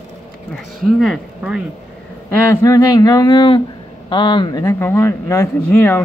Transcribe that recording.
Jesus Christ. And Super Saiyan Goku, is that Gohan? No, it's Vegito.